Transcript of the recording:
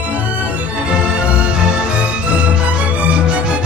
(no speech)